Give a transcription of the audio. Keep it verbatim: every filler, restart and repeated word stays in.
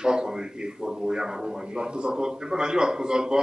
Hatvanadik évfordulóján a római nyilatkozatot. Ebben a nyilatkozatban.